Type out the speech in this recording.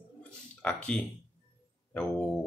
Aqui é o